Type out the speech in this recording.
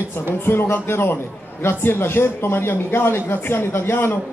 Consuelo Calderone, Graziella Certo, Maria Micale, Graziano Italiano,